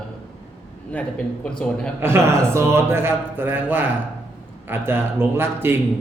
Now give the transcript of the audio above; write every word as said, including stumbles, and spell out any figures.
น่าจะเป็นคนโสดนะครับ อ่าโสดนะครับ แสดงว่า อาจจะหลงรักจริง